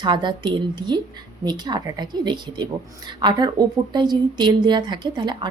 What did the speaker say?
সাদা তেল দিয়ে মেখে আটাটাকে রেখে দেব। আটার ওপরটায় যদি তেল দেওয়া থাকে তাহলে।